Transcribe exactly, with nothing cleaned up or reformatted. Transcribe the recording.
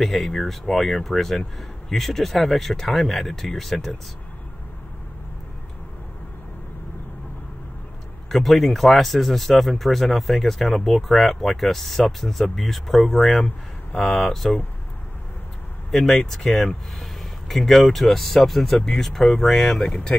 Behaviors while you're in prison, you should just have extra time added to your sentence. Completing classes and stuff in prison, I think, is kind of bullcrap, like a substance abuse program. Uh, so inmates can, can go to a substance abuse program. They can take